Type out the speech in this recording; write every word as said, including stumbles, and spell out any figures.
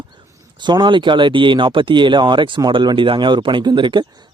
சோனாலிக்கால DI நாற்பத்தி ஏழு RX model வண்டி தாங்க விற்பனைக்கு வந்திருக்கு.